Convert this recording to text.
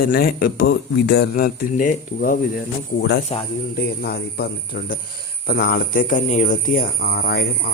തന്നെ ഇപ്പോൾ വിതരണത്തിന്റെ തുക വിതരണം കൂടാൻ സാധ്യതയുണ്ട് എന്ന് അറിയിപ്പ് വന്നിട്ടുണ്ട്. അപ്പോൾ നാളത്തേക്ക് തന്നെ 76,000.